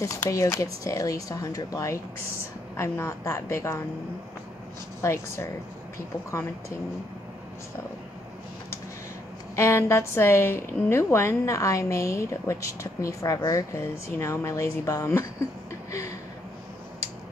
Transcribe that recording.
This video gets to at least 100 likes. I'm not that big on likes or people commenting, so. And that's a new one I made, which took me forever because, you know, my lazy bum.